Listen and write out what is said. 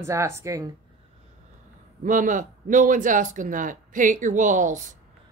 Asking. Mama, no one's asking that. Paint your walls.